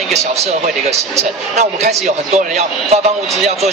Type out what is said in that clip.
一个小社会的一个形成。那我们开始有很多人要发放物资，要做。